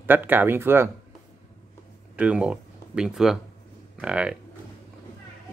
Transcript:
Tất cả bình phương trừ 1 bình phương. Đấy.